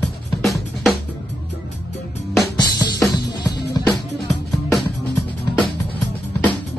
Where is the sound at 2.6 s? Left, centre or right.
Centre.